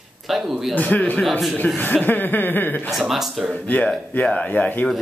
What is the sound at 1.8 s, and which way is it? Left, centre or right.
Speech, left.